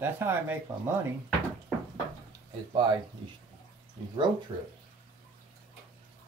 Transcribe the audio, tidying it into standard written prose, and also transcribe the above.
That's how I make my money, is by these road trips.